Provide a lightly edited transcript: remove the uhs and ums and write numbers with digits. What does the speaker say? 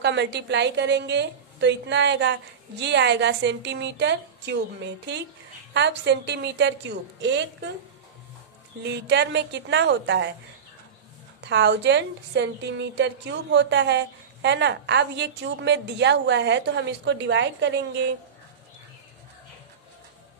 का मल्टीप्लाई करेंगे तो इतना आएगा, ये आएगा सेंटीमीटर क्यूब में। ठीक, अब सेंटीमीटर क्यूब 1 लीटर में कितना होता है, 1000 सेंटीमीटर क्यूब होता है, है ना। अब ये क्यूब में दिया हुआ है तो हम इसको डिवाइड करेंगे।